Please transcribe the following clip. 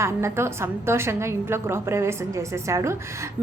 అన్నతో సంతోషంగా ఇంట్లో గృహప్రవేశం చేసేసాడు.